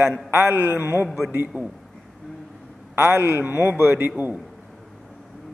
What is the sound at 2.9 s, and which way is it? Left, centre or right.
A man's voice, right.